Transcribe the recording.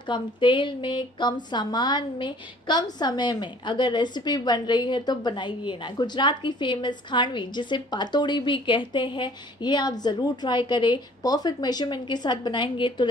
कम तेल में, कम सामान में, कम समय में अगर रेसिपी बन रही है तो बनाइए ना। गुजरात की फेमस खांडवी जिसे पातोड़ी भी कहते हैं, ये आप ज़रूर ट्राई करें। परफेक्ट मेजरमेंट के साथ बनाएंगे तो।